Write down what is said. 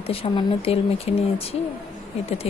সামান্য তেল মেখে নিয়েছি। এটা থেকে।